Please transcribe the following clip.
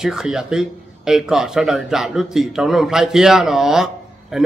Sib qhia xwb, es kom sawv daws zam lub txim rau Nuj Nplhaib thiab no.